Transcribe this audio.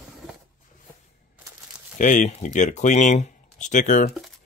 Okay, you get a cleaning sticker.